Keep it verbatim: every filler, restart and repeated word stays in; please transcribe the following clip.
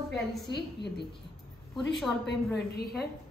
प्यारी सी, ये देखिए पूरी शॉल पे एम्ब्रॉयडरी है।